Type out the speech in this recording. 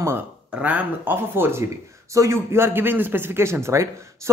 RAM of a 4 GB. So you are giving the specifications, right?